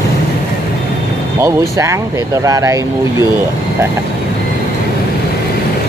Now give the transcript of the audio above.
Mỗi buổi sáng thì tôi ra đây mua dừa.